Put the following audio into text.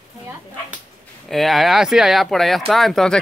Allá, sí, allá por allá está. Entonces.